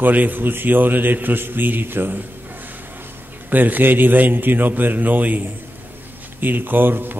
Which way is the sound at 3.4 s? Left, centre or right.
Right.